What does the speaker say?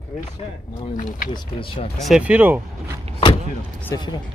Сефиро. Сефиро.